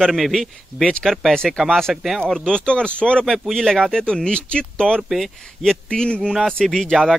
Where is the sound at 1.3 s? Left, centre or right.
Centre.